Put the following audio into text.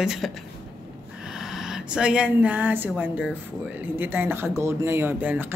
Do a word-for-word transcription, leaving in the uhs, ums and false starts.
So, ayan na si Wonderful. Hindi tayo naka-gold ngayon, pero naka